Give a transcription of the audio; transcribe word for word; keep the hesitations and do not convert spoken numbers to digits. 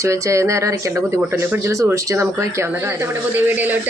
വെച്ച് നേരം അരയ്ക്കേണ്ട ബുദ്ധിമുട്ടില്ല. ഫ്രിഡ്ജിൽ സൂക്ഷിച്ച് നമുക്ക് വയ്ക്കാവുന്ന കാര്യം. നമ്മുടെ പുതിയ വീഡിയോയിലോട്ട്.